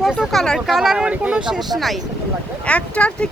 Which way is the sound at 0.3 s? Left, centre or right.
Centre.